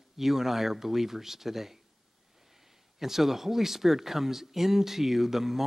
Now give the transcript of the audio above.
You and I are believers today. And so the Holy Spirit comes into you the moment.